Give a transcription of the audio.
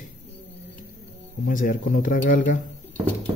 Vamos a ensayar con otra galga.